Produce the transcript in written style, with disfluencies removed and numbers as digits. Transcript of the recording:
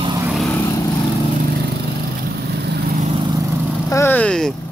Hey.